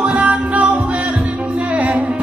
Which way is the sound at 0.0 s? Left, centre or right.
Right.